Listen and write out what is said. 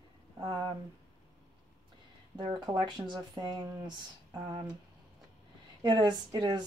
There are collections of things. It is.